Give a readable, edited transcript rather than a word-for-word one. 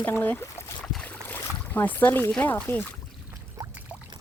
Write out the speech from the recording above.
จังเลย หอยเชอรี่อีกแล้วพี่